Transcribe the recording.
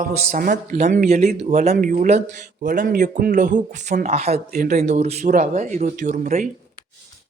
சமத் லம் யலித் வலம் யூலத் வலம் யகுன் லஹு குஃபன் அஹத் என்ற இந்த ஒரு சூறாவை 21 முறை.